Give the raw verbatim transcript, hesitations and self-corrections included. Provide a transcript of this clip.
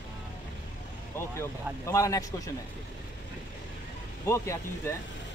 Okay okay, तो हमारा next question है, वो क्या चीज़ है?